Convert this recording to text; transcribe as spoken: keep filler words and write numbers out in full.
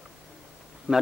Mà.